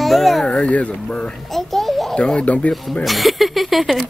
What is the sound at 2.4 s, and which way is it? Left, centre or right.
Speech, left.